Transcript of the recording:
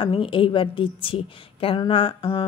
আমি এইবার দিচ্ছি, কেননা।